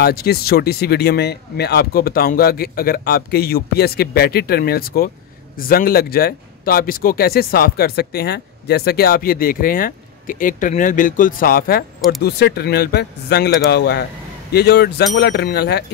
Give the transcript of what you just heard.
आज की इस छोटी सी वीडियो में मैं आपको बताऊंगा कि अगर आपके यूपीएस के बैटरी टर्मिनल्स को जंग लग जाए तो आप इसको कैसे साफ़ कर सकते हैं। जैसा कि आप ये देख रहे हैं कि एक टर्मिनल बिल्कुल साफ़ है और दूसरे टर्मिनल पर जंग लगा हुआ है। ये जो जंग वाला टर्मिनल है,